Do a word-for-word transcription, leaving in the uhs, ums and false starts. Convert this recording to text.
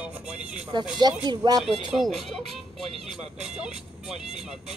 That's Jeffy the Rapper too.